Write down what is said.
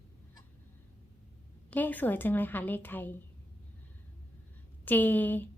เลขสวยจังเลยค่ะ เลขไทย J.